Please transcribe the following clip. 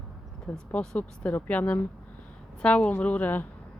W ten sposób styropianem całą rurę.